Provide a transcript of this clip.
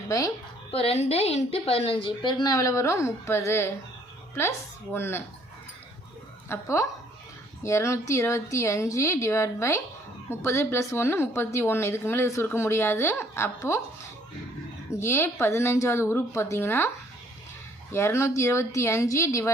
By இப்போ 2 into 15 பெருக்குனா எவ்வளோ வரும்? 30 ப்ளஸ் 1. அப்போது 225 divide by 30 plus 1 31. இதுக்கு மேலே இது சுருக்க முடியாது. அப்போது ஏ 15ஆவது உறுப்பு பார்த்தீங்கன்னா 225 டிவைட்.